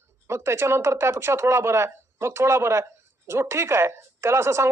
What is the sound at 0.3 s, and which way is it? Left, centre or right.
Speech, right.